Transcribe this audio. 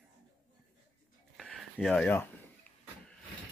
Ja.